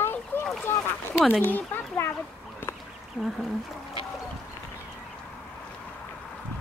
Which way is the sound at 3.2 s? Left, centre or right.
Centre.